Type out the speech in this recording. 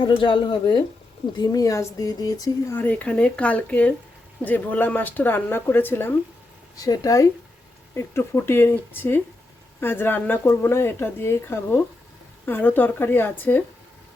আরও জাল হবে, ধিমি আঁচ দিয়ে দিয়েছি। আর এখানে কালকে যে ভোলা মাছটা রান্না করেছিলাম সেটাই একটু ফুটিয়ে নিচ্ছি। আজ রান্না করব না, এটা দিয়েই খাবো। আরও তরকারি আছে।